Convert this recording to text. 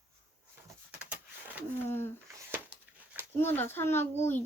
김호다 산하고.